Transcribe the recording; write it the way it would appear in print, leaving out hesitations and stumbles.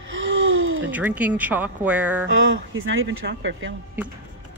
The drinking chalkware. Oh, he's not even chalkware. Feel him.